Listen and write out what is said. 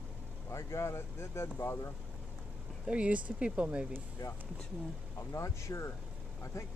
I got it. That doesn't bother them. They're used to people, maybe. Yeah. I'm not sure. I think.